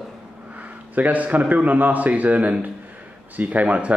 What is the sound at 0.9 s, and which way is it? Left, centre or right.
A man's voice, right.